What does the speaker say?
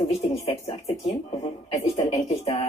Wichtig, mich selbst zu akzeptieren. Als ich dann endlich da